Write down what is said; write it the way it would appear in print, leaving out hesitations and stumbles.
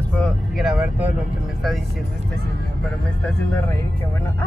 Puedo grabar todo lo que me está diciendo este señor, pero me está haciendo reír, que bueno.